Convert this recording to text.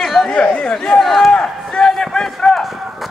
Сели быстро!